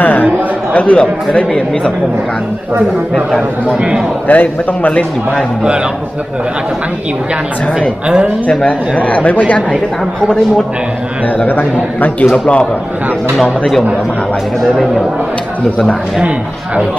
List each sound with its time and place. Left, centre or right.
0.0 s a sound: left
0.7 s a man's voice: left
4.3 s a man's voice: left
8.5 s a man's voice: left
11.4 s a man's voice: left
13.4 s speech: centre